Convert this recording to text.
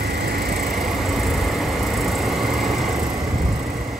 (no speech)